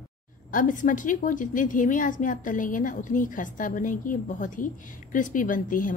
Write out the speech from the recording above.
अब इस मठरी को जितनी धीमी आंच में आप तलेंगे ना उतनी ही खस्ता बनेगी, बहुत ही क्रिस्पी बनती है।